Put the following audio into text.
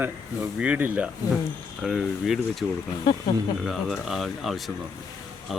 വീടില്ല, വീട് വെച്ച് കൊടുക്കണം, അത് ആവശ്യം പറഞ്ഞു. അത്.